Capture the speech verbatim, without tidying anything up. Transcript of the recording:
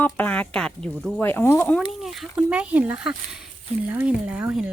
ปลากัดอยู่ด้วยอ๋ออ๋อนี่ไงคะคุณแม่เห็นแล้วค่ะ เห็นแล้วเห็นแล้วเห็น